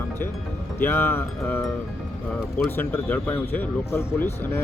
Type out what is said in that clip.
છે, ત્યાં call centre ઝડપાયું છે. લોકલ પોલીસ અને